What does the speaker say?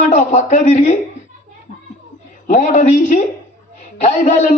అంటే ఒక పక్క తిరిగి మూట తీసి కాగితాలు.